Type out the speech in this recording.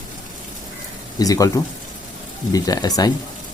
Is equal to beta SI.